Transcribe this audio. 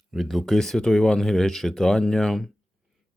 Від Луки Святого Євангелія читання.